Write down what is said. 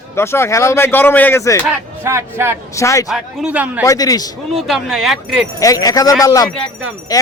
দর্শক, হেলাল ভাই গরম হয়ে গেছে। 60, 60, 60। 60। কোনো দাম নাই। 35। কোনো দাম নাই, এক রেট। 1000 বাড়লাম। একদম।